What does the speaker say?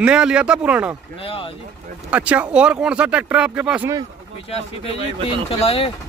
नया लिया था पुराना? नया जी। अच्छा, और कौन सा ट्रैक्टर है आपके पास में? 85 थे जी, 3 चलाए।